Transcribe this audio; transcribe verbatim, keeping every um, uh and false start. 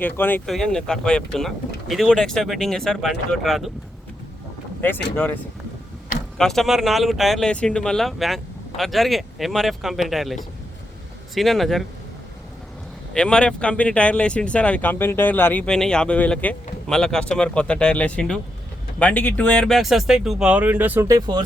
ఎక్కువనే ఇస్తుంది కానీ నేను తక్కువ చెప్తున్నా. ఇది కూడా extra fitting sir, బండి తోటి రాదు. వేసి డోర్ వేసి. కస్టమర్ నాలుగు టైర్లు వేసిండు. మళ్ళీ వ్యాన్ అది జరిగే ఎంఆర్ఎఫ్ కంపెనీ టైర్లు వేసి. సీనన్న జరుగు. ఎంఆర్ఎఫ్ కంపెనీ టైర్లు వేసిండు సార్. అవి కంపెనీ టైర్లు అరిగిపోయినాయి యాభై వేలకే. మళ్ళీ కస్టమర్ కొత్త టైర్లు వేసిండు. బండికి two air bags వస్తాయి, టూ పవర్ విండోస్ ఉంటాయి, ఫోర్.